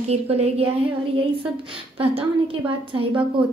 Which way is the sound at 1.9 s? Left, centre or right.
Right.